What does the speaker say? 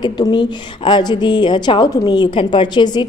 তুমি যদি চাও, তুমি you can purchase it.